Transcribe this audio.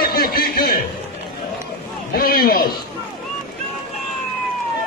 Kike! Molim vas!